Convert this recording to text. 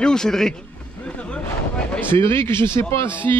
Il est où Cédric? Cédric, je sais pas si